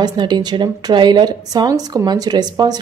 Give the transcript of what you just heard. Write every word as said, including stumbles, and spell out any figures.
నటించడం, trailer, songs కు మంచి రెస్పాన్స్.